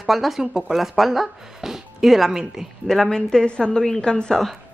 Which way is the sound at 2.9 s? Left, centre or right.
Centre.